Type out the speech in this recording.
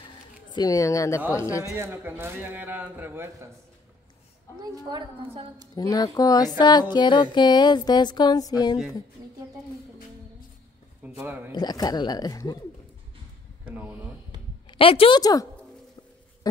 Sí, me dieron ganas de pollito. No sabían, lo que no habían eran revueltas. No importa, solo. Una cosa quiero que estés consciente. Mi tía Tere me. $1, La cara la de... Que no, uno. ¡El chucho!